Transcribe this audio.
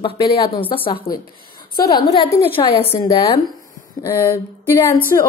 Bax, belə yadınızda saxlayın. Sonra Nurəddin hekayəsində dilənçi.